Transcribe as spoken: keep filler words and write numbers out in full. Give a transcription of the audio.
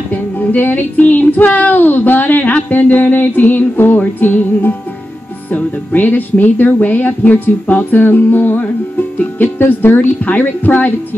Happened in eighteen twelve, but it happened in eighteen fourteen. So the British made their way up here to Baltimore to get those dirty pirate privateers.